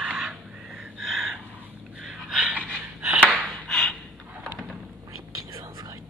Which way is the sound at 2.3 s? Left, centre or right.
Centre.